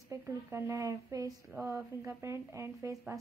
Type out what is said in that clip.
पे क्लिक करना है, face fingerprint and face pass.